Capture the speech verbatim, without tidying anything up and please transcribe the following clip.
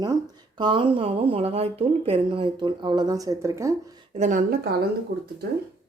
Corn மாவும் மிளகாய்த்தூள், பெருங்காயத்தூள் அவ்வளோதான் சேர்த்துருக்கேன். இதை நல்லா கலந்து கொடுத்துட்டு.